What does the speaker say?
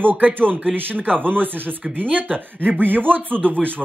Котенка или щенка выносишь из кабинета, либо его отсюда вышвырнуть.